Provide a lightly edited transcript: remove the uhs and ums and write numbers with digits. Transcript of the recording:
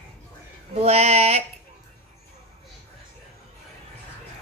Black.